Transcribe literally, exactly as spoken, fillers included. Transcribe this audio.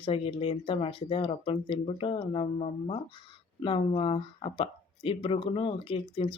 ಆಗಿರಲಿ ಅಂತ ಮಾಡಿಸಿದ್ದೆ. ಅವ್ರ ಅಪ್ಪಂಗೆ ತಿಂದ್ಬಿಟ್ಟು ನಮ್ಮಮ್ಮ, ನಮ್ಮ ಅಪ್ಪ ಇಬ್ರಿಗೂ ಕೇಕ್ ತಿನ್ನಿಸ್.